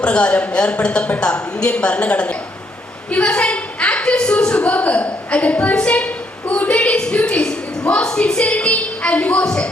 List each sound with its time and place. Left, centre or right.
0.0 s a woman's voice: centre
3.1 s a sound: left
9.4 s a woman's voice: centre